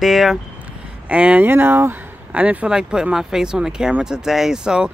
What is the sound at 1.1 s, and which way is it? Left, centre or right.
Speech, centre.